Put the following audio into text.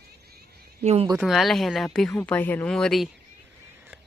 એવું બધું હાલે હે ને આ ભીહું પાઈ હે ને હું વળી.